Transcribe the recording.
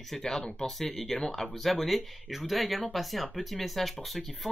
Etc. Donc pensez également à vous abonner. Et je voudrais également passer un petit message pour ceux qui font